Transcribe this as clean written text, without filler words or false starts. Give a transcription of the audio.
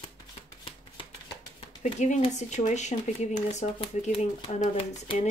Forgiving a situation, forgiving yourself, or forgiving another's energy.